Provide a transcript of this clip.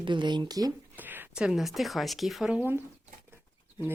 Біленький. Це в нас техаський фараон.